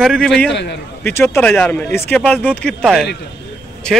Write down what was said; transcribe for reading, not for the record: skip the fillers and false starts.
खरीदी भैया? 75,000 में। इसके पास दूध कितना है? 6।